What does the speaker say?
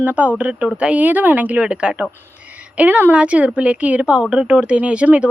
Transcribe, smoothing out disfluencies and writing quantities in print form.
Powder ഇട്ട് കൊടുക്കുക. ഏത് വേണമെങ്കിലും എടുക്കാം കേട്ടോ. ഇനി നമ്മൾ ആ ചീർപ്പിലേക്ക് ഈ ഒരു പൗഡർ ഇട്ട് കൊടുത്തതിന് ശേഷം.